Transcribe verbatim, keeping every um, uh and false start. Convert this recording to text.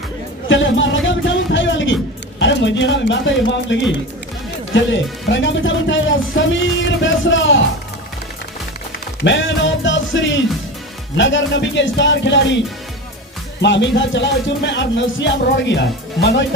चले मार रंगा बिछा थाई वाली अरे मुझे ना मैं तो इमाम लगी। चले रंगा बिछा Thai Sameer Besra, man of the series, नगर नबी के स्टार खिलाड़ी। मामी था चला चूर में और नसिया रोड गया मनोज।